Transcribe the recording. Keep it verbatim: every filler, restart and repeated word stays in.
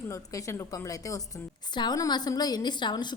Notification రూపంలో అయితే వస్తుంది. శ్రావణ మాసంలో ఎన్ని శ్రావణ.